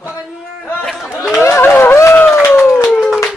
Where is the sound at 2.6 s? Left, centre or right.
Left.